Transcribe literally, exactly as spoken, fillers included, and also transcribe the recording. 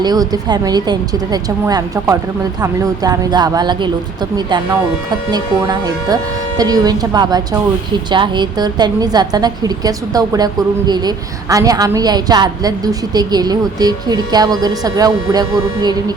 आले होते फॅमिली त्यांची, तर त्याच्यामुळे आमच्या क्वार्टरमध्ये थांबले होते. आम्ही गावाला गेलो होतो, तर मी त्यांना ओळखत नाही कोण आहेत तर तर युवेनच्या बाबाच्या ओळखीचे आहे. तर त्यांनी जाताना खिडक्यासुद्धा उघड्या करून गेले आणि आम्ही यायच्या आदल्याच दिवशी ते गेले होते. खिडक्या वगैरे सगळ्या उघड्या करून गेले.